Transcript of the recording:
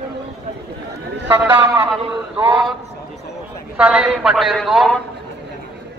Saddam Abdul 2, Salim Patel 2.